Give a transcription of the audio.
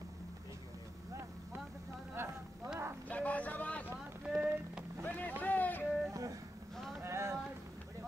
शाबाश शाबाश।